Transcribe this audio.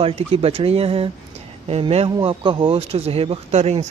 Quality की बछड़ियाँ हैं। मैं हूं आपका होस्ट ज़ुहैब अख्तर।